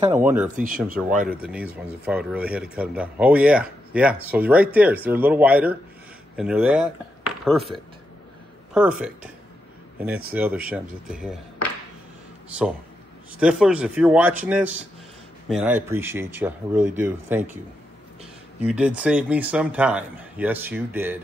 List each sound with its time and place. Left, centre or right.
0.1 s speech: centre
0.6 s speech: right
1.4 s speech: centre
8.7 s speech: centre
10.3 s speech: centre
13.4 s speech: centre
18.7 s speech: centre